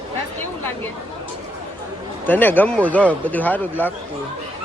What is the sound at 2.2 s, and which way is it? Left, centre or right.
Speech, centre.